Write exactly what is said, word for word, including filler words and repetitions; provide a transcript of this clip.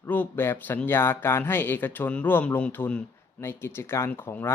รูปแบบสัญญาการให้เอกชนร่วมลงทุนในกิจการของรัฐ